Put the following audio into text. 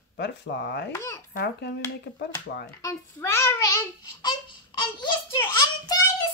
Butterfly? Yes. How can we make a butterfly? And flower and Easter and dinosaur.